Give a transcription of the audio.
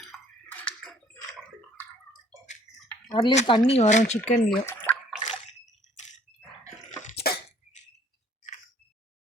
அதுலேயும் தண்ணி வரும் சிக்கன்லேயும்.